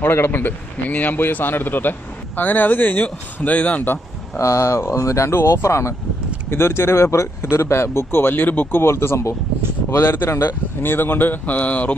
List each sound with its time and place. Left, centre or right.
0.0 s a man's voice: left
4.4 s speech: left
5.3 s speech: left
5.6 s speech: left
6.5 s speech: left
8.8 s speech: left
10.3 s a man's voice: left